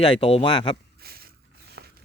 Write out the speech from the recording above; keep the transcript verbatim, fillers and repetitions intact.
ใหญ่โตมากครับ